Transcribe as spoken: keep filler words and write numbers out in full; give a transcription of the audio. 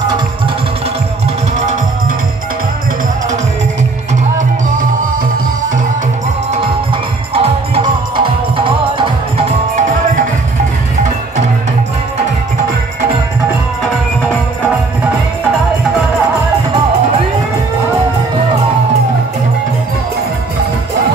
(no speech)